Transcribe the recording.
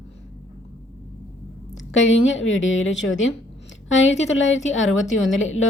കഴിഞ്ഞ വീഡിയോയിലെ ചോദ്യം: 1961-ലെ.